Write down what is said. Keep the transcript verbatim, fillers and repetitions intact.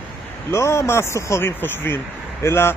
לא מה הסוחרים חושבים, אלא.